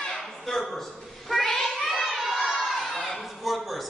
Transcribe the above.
Who's the third person? Principal. Who's the fourth person?